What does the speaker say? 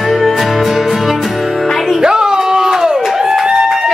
No!